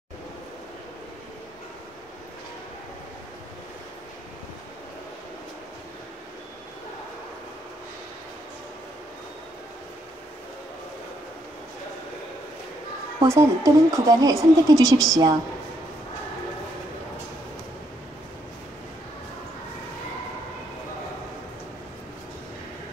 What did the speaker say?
호선 또는 구간을 선택해 주십시오.